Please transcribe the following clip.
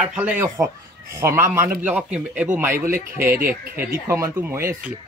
ফালে এই শৰ্মা মানুহবিলাকক এইবোৰ মাৰিবলৈ খেদি খোৱা মানুহটো ময়ে আছিলোঁ।